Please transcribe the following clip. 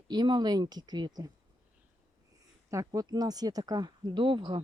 І маленькі квіти. Так, от у нас є така довга.